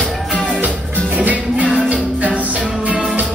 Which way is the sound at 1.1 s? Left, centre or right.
Right.